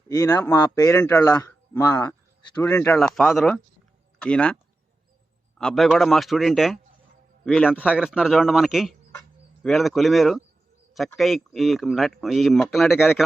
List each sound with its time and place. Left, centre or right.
0.1 s speech: centre
5.5 s speech: centre